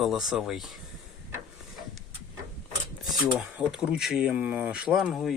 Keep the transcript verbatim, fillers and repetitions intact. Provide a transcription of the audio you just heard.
Голосовий. Все, откручуємо шлангу.